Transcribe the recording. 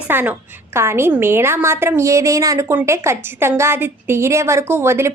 కానీ మీనా మాత్రం ఏదైనా అనుకుంటే ఖచ్చితంగా అది తీరే వరకు.